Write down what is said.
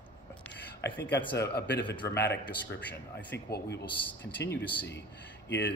I think that's a bit of a dramatic description. I think what we will continue to see is